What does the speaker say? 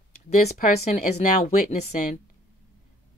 This person is now witnessing.